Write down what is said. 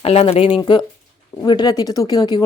അല്ലാന്നുണ്ടെങ്കിൽ നിങ്ങൾക്ക് വീട്ടിലെത്തിയിട്ട് തൂക്കി നോക്കി.